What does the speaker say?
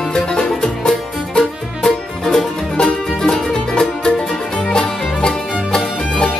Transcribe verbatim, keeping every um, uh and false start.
(no speech)